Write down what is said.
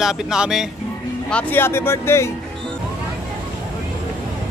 Lapit na kami. Papsi, happy birthday!